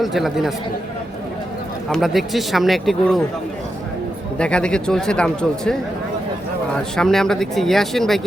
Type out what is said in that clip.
জেলা দিনাজপুর। আমরা দেখছি সামনে একটি গরু দেখা দেখে চলছে, দাম চলছে। আর সামনে আমরা দেখছি ইয়াসিন ভাইকে।